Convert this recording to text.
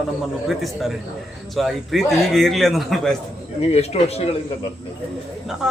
ನಮ್ಮನ್ನು ಪ್ರೀತಿಸ್ತಾರೆ. ಸೊ ಈ ಪ್ರೀತಿ ಹೀಗೆ ಇರಲಿ ಅಂತ ನಾನು ಬಯಸ್ತೇನೆ. ನೀವು ಎಷ್ಟು ವರ್ಷಗಳಿಂದ ಬರ್ತಾ ಇದ್ದೀರಿ?